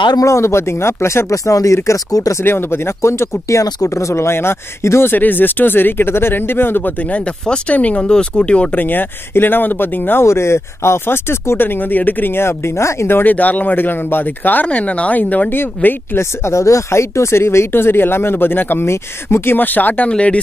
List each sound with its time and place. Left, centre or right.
0.2 s speech: left
2.4 s speech: left
7.4 s speech: centre
16.2 s speech: left
20.1 s speech: centre